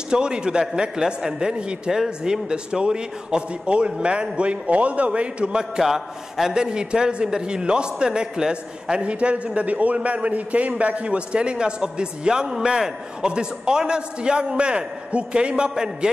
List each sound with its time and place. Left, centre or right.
0.1 s a man's voice: centre
5.8 s a man's voice: centre